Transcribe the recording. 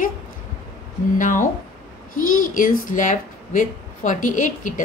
Now he is left with 48 kittens.